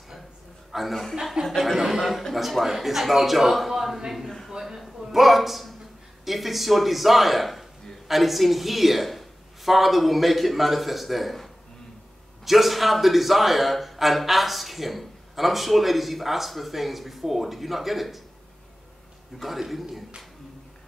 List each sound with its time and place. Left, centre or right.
0.7 s chuckle: centre
1.4 s speech: right
1.8 s a man's voice: centre
3.7 s a sound: centre
5.0 s a woman's voice: centre
19.3 s speech: centre
19.7 s a man's voice: centre